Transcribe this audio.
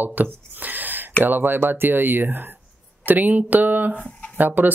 Ela vai bater aí 30,